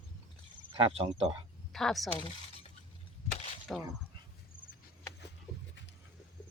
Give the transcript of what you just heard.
ทาบสองต่อ ทาบสอง ต่อ